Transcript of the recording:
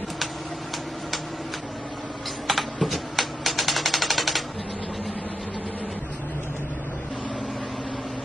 (no speech)